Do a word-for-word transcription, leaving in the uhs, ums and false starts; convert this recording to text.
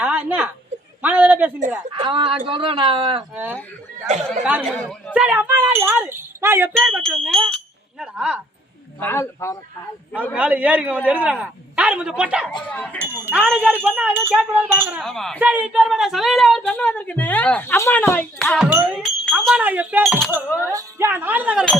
என்ன மனதில பேசுங்கிற? அவன் சொல்றான் அவன். சரி, அம்மா நான் யாரு? நான் எப்பேர் பட்டவங்க? என்னடா கால் பாரு, கால். அது மேல ஏறிங்க வந்து எடுக்கிறாங்க. யாரு கொஞ்சம் பொட்ட? நானும் சரி பொண்ணா ஏதோ கேட்கக்கூடாது பாக்குறேன். சரி, இப்பேர் பண்ண சபையில ஒரு பெண்ணு வந்திருக்குன்னு. அம்மா நான் யாரு? அம்மா நான் எப்பேர்? ஏன் நானும் நகர்.